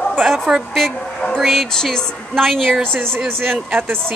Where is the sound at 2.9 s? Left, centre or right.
Right.